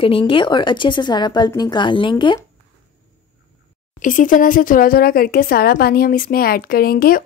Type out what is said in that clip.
करेंगे और अच्छे से सारा पल्प निकाल लेंगे। इसी तरह से थोड़ा थोड़ा करके सारा पानी हम इसमें ऐड करेंगे।